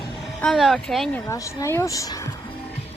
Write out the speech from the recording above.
Ale okej, nieważne już.